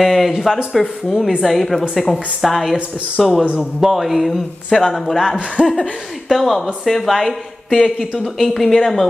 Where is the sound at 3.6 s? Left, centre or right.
Centre.